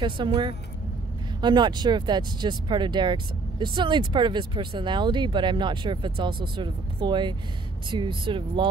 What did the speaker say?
Somewhere. I'm not sure if that's just part of Derek's, certainly it's part of his personality, but I'm not sure if it's also sort of a ploy to sort of lull.